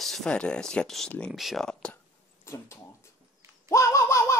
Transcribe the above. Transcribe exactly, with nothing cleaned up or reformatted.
Σφαίρες για το slingshot.